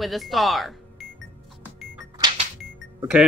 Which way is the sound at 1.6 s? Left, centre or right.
Centre.